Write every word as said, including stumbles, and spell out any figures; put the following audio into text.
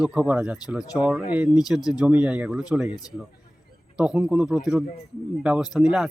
লক্ষ্য করা যাচ্ছিল, চর এর নিচের যে জমি জায়গাগুলো চলে গেছিলো, তখন কোনো প্রতিরোধ ব্যবস্থা নিলে।